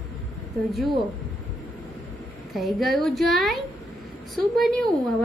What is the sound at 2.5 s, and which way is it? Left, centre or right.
A woman's voice, centre.